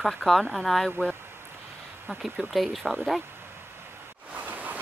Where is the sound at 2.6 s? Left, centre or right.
Centre.